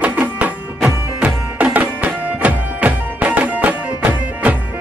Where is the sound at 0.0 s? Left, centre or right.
Centre.